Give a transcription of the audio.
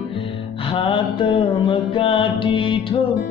हातमा काटी।